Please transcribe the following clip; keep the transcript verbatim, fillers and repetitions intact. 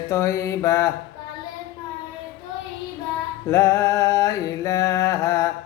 তৈবা। কালেমায়ে তয়্যিবা। লা ইলাহা।